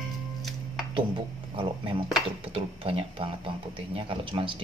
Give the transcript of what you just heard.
Tumbuk kalau memang betul-betul banyak banget bawang putihnya. Kalau cuma sedikit.